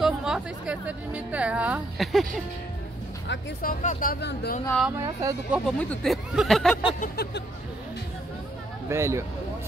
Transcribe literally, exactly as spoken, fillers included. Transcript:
Tô morta e esqueci de me enterrar. Aqui só o cadáver andando, a alma já saiu do corpo há muito tempo. Velho.